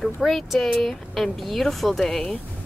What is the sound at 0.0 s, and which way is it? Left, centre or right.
A woman's voice, centre.